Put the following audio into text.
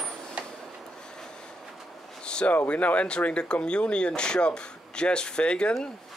So we're now entering the communion shop Jazz Vegan.